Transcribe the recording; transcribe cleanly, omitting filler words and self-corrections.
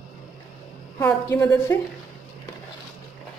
हाथ की मदद से।